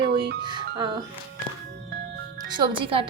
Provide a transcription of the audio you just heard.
ওই সবজি কাটা।